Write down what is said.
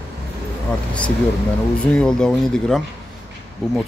Artık hissediyorum yani uzun yolda 17 gram bu motor.